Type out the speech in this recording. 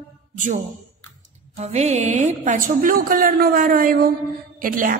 જો, હવે પાછો બ્લુ કલરનો વારો આવ્યો એટલે.